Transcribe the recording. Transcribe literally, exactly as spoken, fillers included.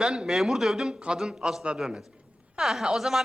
Ben memur dövdüm, kadın asla dövmedim. Ha, o zaman.